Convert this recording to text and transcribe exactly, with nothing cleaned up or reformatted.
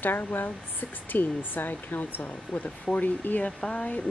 Starweld sixteen side console with a forty E F I.